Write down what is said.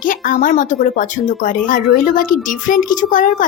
আমার মতো করে পছন্দ করে। আর রইলো বাকি ডিফারেন্ট কিছু করার কথা।